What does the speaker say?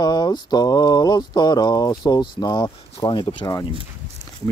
Stála stará sosna. Schválně to přeháním.